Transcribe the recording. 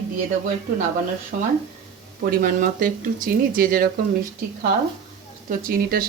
দিয়ে দেবো একটু নাবানোর সময় পরিমাণ মতো একটু চিনি, যে যেরকম মিষ্টি খাও তো চিনিটা।